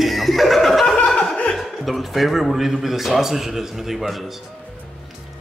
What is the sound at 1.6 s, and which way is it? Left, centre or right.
A man's voice, centre.